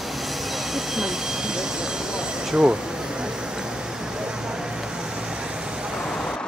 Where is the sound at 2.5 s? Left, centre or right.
Right.